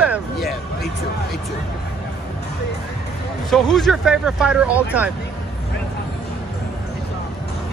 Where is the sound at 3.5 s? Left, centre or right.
Centre.